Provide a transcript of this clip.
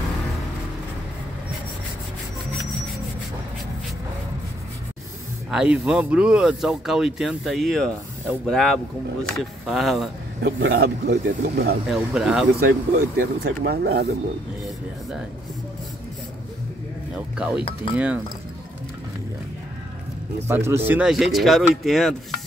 Aí, Ivan Brutos, olha o K80 aí, ó. É o brabo, como você fala. É o brabo, K80 é o brabo. É o brabo. Eu saí com o K80, não saí com mais nada, mano. É verdade. É o K80. Aí, ó. Patrocina a gente, cara, 80.